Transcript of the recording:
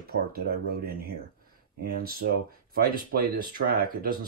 Part that I wrote in here. And so if I just play this track, it doesn't